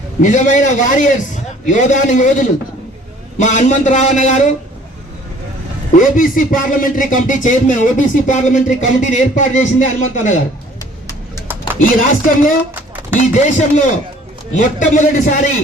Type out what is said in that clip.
నిజమైన వారియర్స్, యోధాను యోధులు మా హనుమంతరావన్న గారు OBC parliamentary committee chairman, OBC parliamentary కమిటీని ఏర్పాటు చేసింది హనుమంతన్న గారు. ఈ రాష్ట్రంలో, ఈ దేశంలో మొట్టమొదటిసారి.